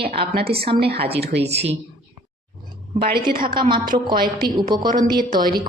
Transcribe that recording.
আপনাদের সামনে হাজির হয়েছি। বাড়িতে থাকা মাত্র কয়েকটি উপকরণ দিয়ে তৈরি।